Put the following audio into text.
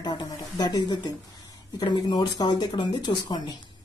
Automata. That is the thing. ఇక్కడ మీకు notes కావాలంటే ఇక్కడ ఉంది, చూసుకోండి.